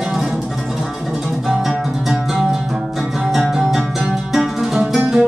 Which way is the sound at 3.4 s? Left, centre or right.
Centre.